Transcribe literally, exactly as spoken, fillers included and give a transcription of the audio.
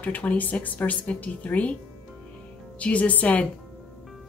twenty-six, verse fifty-three, Jesus said,